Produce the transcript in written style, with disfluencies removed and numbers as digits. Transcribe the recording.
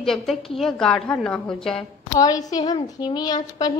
जब तक कि यह गाढ़ा ना हो जाए। और इसे हम धीमी आंच पर ही।